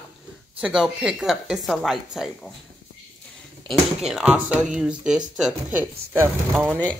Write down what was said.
To go pick up, it's a light table. And you can also use this to put stuff on it.